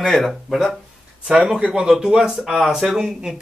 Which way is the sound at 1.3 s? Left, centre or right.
Centre.